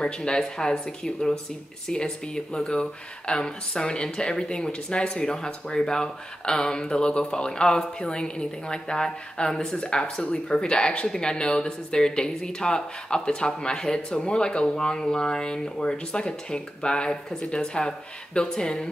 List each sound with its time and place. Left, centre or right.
0.0 s speech: left